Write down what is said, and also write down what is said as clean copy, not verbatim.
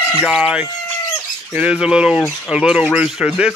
guy. It is a little rooster. This